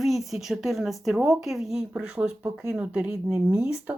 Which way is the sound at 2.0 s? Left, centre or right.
Centre.